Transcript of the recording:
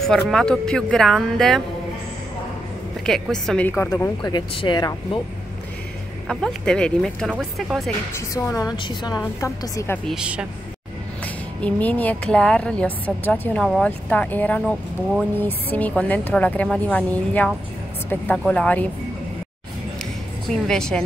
Formato più grande, perché questo mi ricordo comunque che c'era. Boh. A volte, vedi, mettono queste cose che ci sono, non ci sono, non tanto si capisce. I mini eclair li ho assaggiati una volta, erano buonissimi, con dentro la crema di vaniglia, spettacolari. Qui invece